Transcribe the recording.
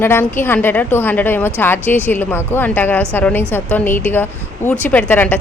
ఉండడానికి 100 200 ఏమో ఛార్జ్ చేసిళ్ళు మాకు. అంటే అక్కడ సరౌండింగ్స్ మొత్తం నీట్గా ఊడ్చి పెడతారంట.